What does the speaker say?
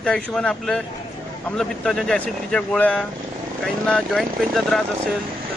त्या हिशोबाने आपले आम्लपित्ताच्या ज्या ॲसिडिटीच्या गोळ्या, काहींना जॉईंट पेनचा त्रास असेल तर.